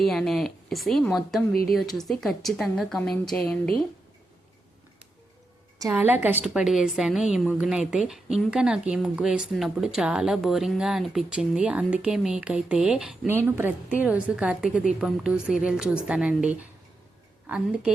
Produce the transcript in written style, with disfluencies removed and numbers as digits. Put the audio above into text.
అనేసి మొత్తం వీడియో చూసి ఖచ్చితంగా కమెంట్ చేయండి. చాలా కష్టపడి వేశాను ఈ ముగ్గునైతే. ఇంకా నాకు ఈ ముగ్గు వేస్తున్నప్పుడు చాలా బోరింగ్గా అనిపించింది. అందుకే మీకైతే నేను ప్రతిరోజు కార్తీక దీపం 2 సీరియల్ చూస్తానండి. అందుకే.